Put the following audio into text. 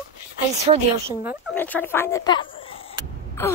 I just heard the ocean, but I'm gonna try to find the path. Oh.